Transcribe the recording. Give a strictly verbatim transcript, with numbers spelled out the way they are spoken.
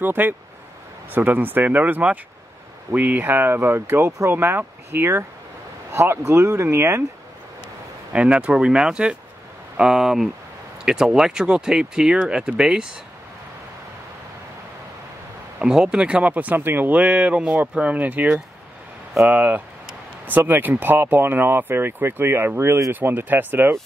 Tape so it doesn't stand out as much. We have a GoPro mount here, hot glued in the end, and that's where we mount it. Um, it's electrical taped here at the base. I'm hoping to come up with something a little more permanent here. Uh, something that can pop on and off very quickly. I really just wanted to test it out.